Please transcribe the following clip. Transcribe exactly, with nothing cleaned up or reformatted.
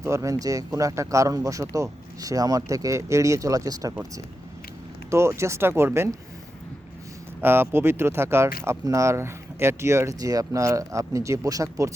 পারবেন যে কোনো একটা কারণবশত সে আমার থেকে এড়িয়ে চলার চেষ্টা করছে। তো চেষ্টা করবেন পবিত্র থাকার, আপনার অ্যাটিয়ার যে আপনার আপনি যে পোশাক পরছেন।